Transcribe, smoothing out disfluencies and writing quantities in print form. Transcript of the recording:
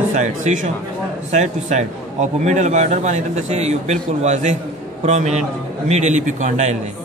Side، صحیح شو؟ Side to side. او په medial border باندې دلته چې یو بالکل واضح prominent medial epicondyle دی.